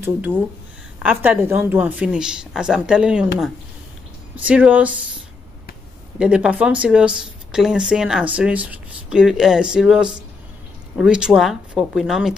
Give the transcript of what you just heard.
To do after they don't do and finish. As I'm telling you now, serious, they perform serious cleansing and serious ritual for Queen Naomi.